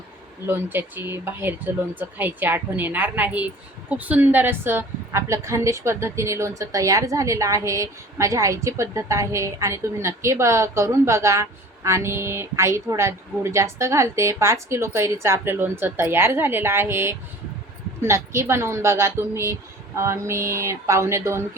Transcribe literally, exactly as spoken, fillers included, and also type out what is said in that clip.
लोणच्याची, बाहेरचं लोणचं खायची आठवण येणार नाही. खूप सुंदर असं आपलं खानदेश पद्धतीने लोणचं तयार झालेलं आहे. माझ्या आईची पद्धत आहे आणि तुम्ही नक्की ब करून बघा. आणि आई थोडा गूळ जास्त घालते. पाच किलो कैरीचं आपलं लोणचं तयार झालेलं आहे. नक्की बनवून बघा तुम्ही. मी पावणे दोन.